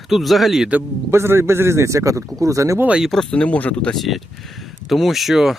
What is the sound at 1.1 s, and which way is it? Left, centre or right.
Speech, right.